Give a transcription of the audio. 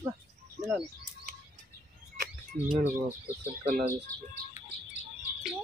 Mail को तो कर ला।